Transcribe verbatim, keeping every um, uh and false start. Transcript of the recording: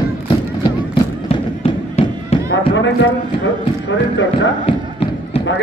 মাধ্যমিক দল শরীর চর্চা।